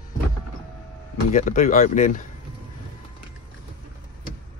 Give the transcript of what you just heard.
And you get the boot opening.